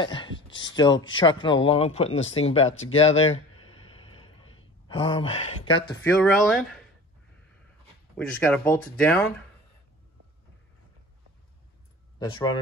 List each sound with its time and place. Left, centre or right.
0.0 s speech: centre
2.7 s speech: left
3.0 s a sound: centre
6.0 s speech: centre
8.2 s speech: centre
12.2 s speech: centre